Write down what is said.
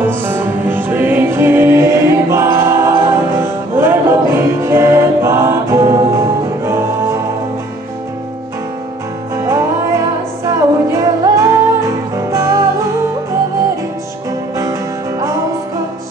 Vždy má, lebo by te Pán Bôh. A ja sa udelem malú veveričku a.